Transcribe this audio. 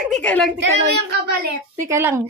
Teka lang, teka lang. Dalawa yung kapalit. Teka lang.